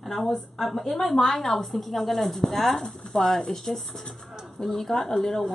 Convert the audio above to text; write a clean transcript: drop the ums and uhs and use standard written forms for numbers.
And I was, in my mind, I was thinking I'm gonna do that, but it's just when you got a little